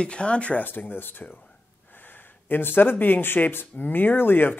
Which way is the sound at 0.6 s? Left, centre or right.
Left.